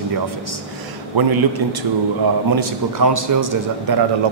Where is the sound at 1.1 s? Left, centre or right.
Right.